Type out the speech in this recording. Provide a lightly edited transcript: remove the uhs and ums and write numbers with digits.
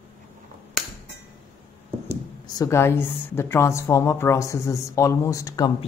So guys, the transformer process is almost complete.